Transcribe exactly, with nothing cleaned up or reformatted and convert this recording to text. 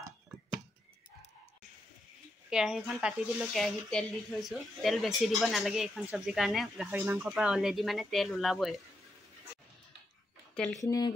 কেৰাহীখন পাতি দিলোঁ, কেৰাহীত তেল দি থৈছোঁ। তেল বেছি দিব নালাগে এইখন চব্জিৰ কাৰণে, গাহৰি মাংসৰ পৰা অলৰেডি মানে তেল ওলাবই। তেলখিনি।